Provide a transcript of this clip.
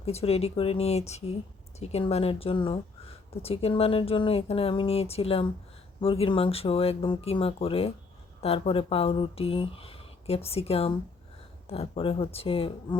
কিছু রেডি করে নিয়েছি চিকেন বানের জন্য। তো চিকেন বানের জন্য এখানে আমি নিয়েছিলাম মুরগির মাংস একদম কিমা করে, তারপরে পাউরুটি, ক্যাপসিকাম, তারপরে হচ্ছে।